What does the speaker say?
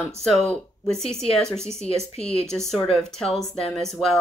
So with CCS or CCSP, it just sort of tells them as well.